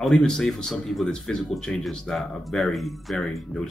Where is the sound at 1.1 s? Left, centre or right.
Centre.